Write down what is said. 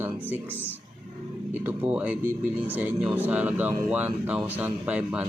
2006. Ito po ay bibilhin sa inyo sa halagang 1,500.